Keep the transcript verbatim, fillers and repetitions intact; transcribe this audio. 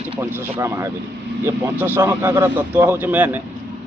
ପଞ୍ଚସଖା ମହାବୀର। ଏ ପଞ୍ଚସଖାଙ୍କର ତତ୍ତ୍ୱ ହେଉଛି ମେନ୍।